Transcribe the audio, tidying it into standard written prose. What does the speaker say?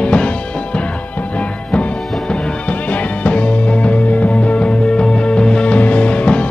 (no speech)